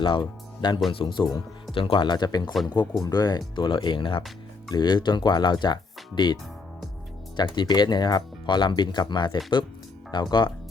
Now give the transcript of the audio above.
เราด้านบนสูงๆ จนกว่าเราจะเป็นคนควบคุมด้วยตัวเราเองนะครับ หรือจนกว่าเราจะดีด จาก GPS เนี่ยนะครับ พอลำบินกลับมาเสร็จปุ๊บ เราก็